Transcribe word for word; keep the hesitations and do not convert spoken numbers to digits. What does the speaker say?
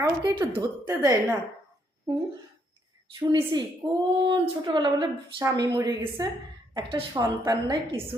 কাউকে একটু ধরতে দেয় না। হুম, শুনেছি কোন ছোটবেলা বলে স্বামী মরে গেছে, একটা সন্তান নাই কিছু।